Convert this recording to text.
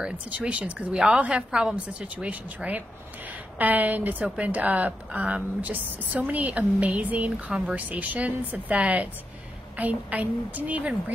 And situations, because we all have problems and situations, right? And it's opened up just so many amazing conversations that I didn't even